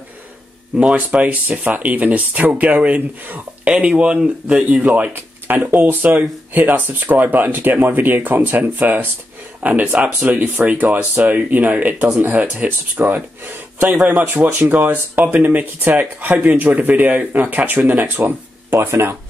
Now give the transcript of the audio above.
MySpace, if that even is still going, anyone that you like. And also hit that subscribe button to get my video content first. And it's absolutely free, guys, so you know it doesn't hurt to hit subscribe. Thank you very much for watching, guys. I've been the Mickey Tech. Hope you enjoyed the video, and I'll catch you in the next one. Bye for now.